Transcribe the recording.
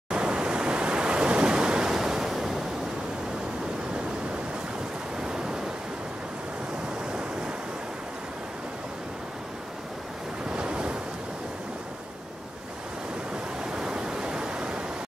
(no speech)